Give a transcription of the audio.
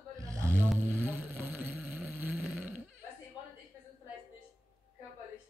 Würde das ablaufen, Weißt du, Yvonne und ich, wir sind vielleicht nicht körperlich.